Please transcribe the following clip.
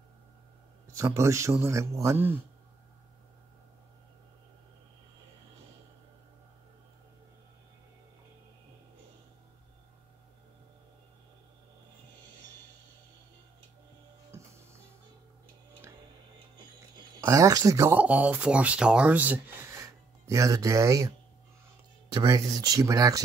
It's not really showing that I won. I actually got all 4 stars the other day to make this achievement actually.